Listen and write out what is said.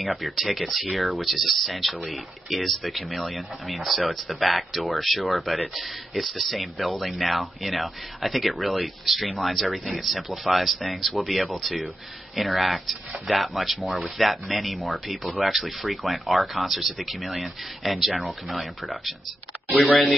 Up your tickets here, which is essentially is the Chameleon. I mean, so it's the back door, sure, but it's the same building now, you know. I think it really streamlines everything. It simplifies things. We'll be able to interact that much more with that many more people who actually frequent our concerts at the Chameleon and general Chameleon productions. We ran the